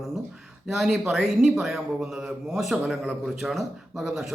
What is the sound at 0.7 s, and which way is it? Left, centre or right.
A man's voice, centre.